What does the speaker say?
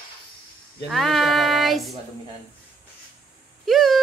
Diyan muna siya para Ice! hindi madumihan. You!